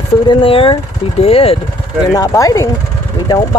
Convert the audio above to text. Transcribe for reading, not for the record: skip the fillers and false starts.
Food in there? He did. They're not biting. We don't bite.